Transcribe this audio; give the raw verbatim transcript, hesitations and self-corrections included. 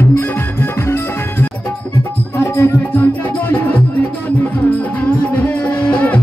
अरे कैसे चमका कोई हस्ती का निशान है।